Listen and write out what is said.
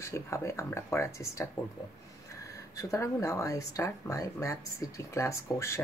সেভাবে আমরা করার চেষ্টা করব। সুতরাং now I start my Math City class question.